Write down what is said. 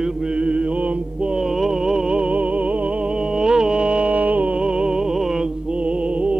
Κύριον πάθος.